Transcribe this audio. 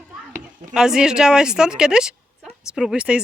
A zjeżdżałaś stąd kiedyś? Spróbuj z tej.